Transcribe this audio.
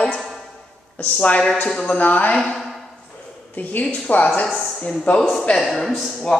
A slider to the lanai, the huge closets in both bedrooms. Walk.